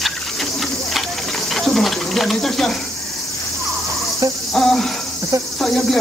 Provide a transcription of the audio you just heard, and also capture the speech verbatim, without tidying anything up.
ちょっと待ってね。じゃあめちゃくちゃ、ああ、最悪や。